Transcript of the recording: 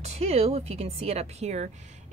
Two, if you can see it up here,